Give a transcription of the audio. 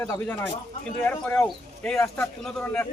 দাবি জানাই, কিন্তু এরপরেও এই রাস্তার কোনো ধরনের।